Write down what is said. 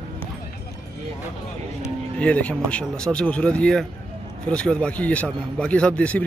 ये देखें माशाल्लाह सबसे खूबसूरत ये है, फिर उसके बाद बाकी ये सब हैं, बाकी सब देसी।